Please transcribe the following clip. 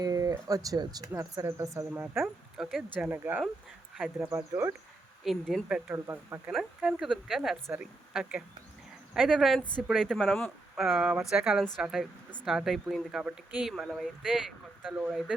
వచ్చేయచ్చు. Nursery address అనమాట. Okay, Jangaon Hyderabad road, Indian petrol bunk పక్కన కనకదుర్గ నర్సరీ. ఓకే, అయితే ఫ్రెండ్స్ ఇప్పుడైతే మనం వర్షాకాలం స్టార్ట్ అయిపోయింది కాబట్టి మనమైతే కొత్త లోడ్ అయితే.